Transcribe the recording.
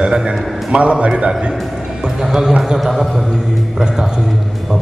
Yang malam hari tadi. Banyak hal yang saya tangkap dari prestasi.